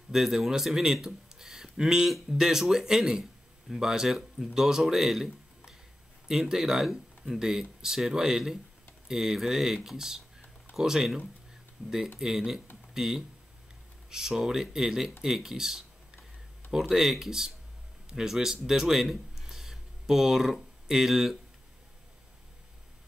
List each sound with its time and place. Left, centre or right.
0.1 s speech: centre
11.8 s speech: right
12.2 s speech: centre
16.9 s speech: centre